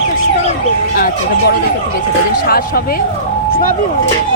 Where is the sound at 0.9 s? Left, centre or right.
Left.